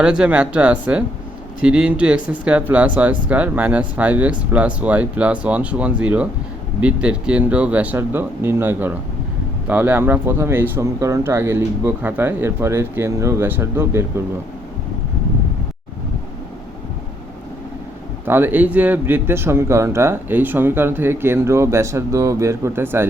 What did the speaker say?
পরে যে ম্যাথটা আছে 3 into x square plus y square minus 5x plus y plus 1 সমান 0, বৃত্তের কেন্দ্র ও ব্যাসার্ধ নির্ণয় করো। তাহলে আমরা প্রথমে এই সমীকরণটা আগে লিখব খাতায়, এরপরে এর কেন্দ্র ও ব্যাসার্ধ বের করব। তাহলে এই যে বৃত্তের সমীকরণটা, এই সমীকরণ থেকে কেন্দ্র ব্যাসার্ধ বের করতে চাইলে।